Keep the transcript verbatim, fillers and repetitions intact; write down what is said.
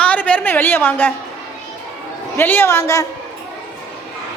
ஆறு பேருமே வெளியே வாங்க, வெளியே வாங்க.